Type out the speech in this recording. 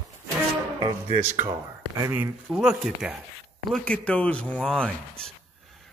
Of this car. I mean, look at that. Look at those lines.